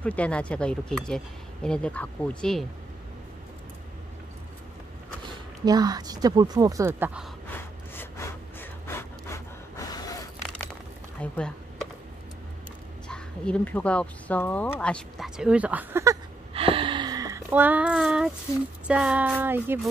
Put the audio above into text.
싶을 때나 제가 이렇게 이제 얘네들 갖고 오지. 야, 진짜 볼품 없어졌다. 아이고야. 자, 이름표가 없어. 아쉽다. 자, 여기서. 와, 진짜 이게 뭐.